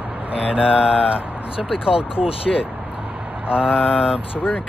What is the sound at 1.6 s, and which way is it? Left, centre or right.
Speech, centre.